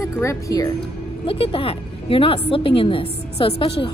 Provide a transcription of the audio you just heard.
The grip here. Look at that. You're not slipping in this. So especially